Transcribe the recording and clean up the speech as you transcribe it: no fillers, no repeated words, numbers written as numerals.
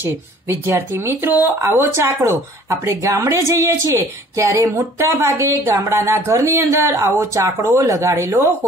છે. વિદ્યાર્થી મિત્રો, આવો ચાકડો આપણે ગામડે જઈએ છીએ ત્યારે મોટા ભાગે ગામડાના ઘરની અંદર આવો ચાકડો લગાડેલો.